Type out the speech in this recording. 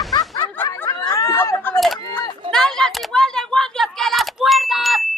¡Nalgas igual de guangas que las cuerdas!